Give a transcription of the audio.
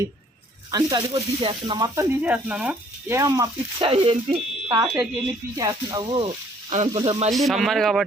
అందుకే అది కూడా తీసేస్తున్నా, మొత్తం తీసేస్తున్నాను. ఏమమ్మా పిచ్చా ఏంటి కాసేపు ఎన్ని పీకేస్తున్నావు అని అనుకుంటారు మళ్ళీ. సమ్మర్ కాబట్టి.